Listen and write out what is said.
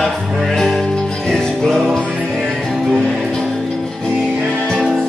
Friend, is blowing in the wind. The answer.